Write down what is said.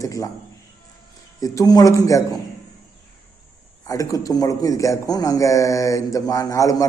எடுத்துக்கலாம். இது தும்மலுக்கும் கேட்கும், அடுக்கு தும்மலுக்கும் இது கேட்கும். நாங்கள் இந்த 4 மருந்து.